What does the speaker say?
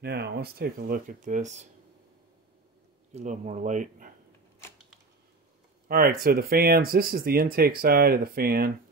Now, let's take a look at this. Get a little more light. All right, so the fans, this is the intake side of the fan.